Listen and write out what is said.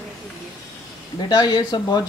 बेटा ये सब बहुत।